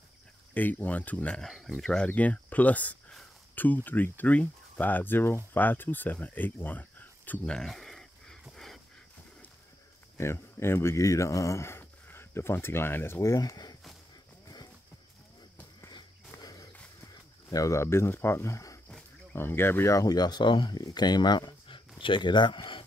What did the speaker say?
8129. Let me try it again. +233 50 527 8129. And we give you the Funti line as well. That was our business partner, Gabrielle, who y'all saw. He came out, check it out.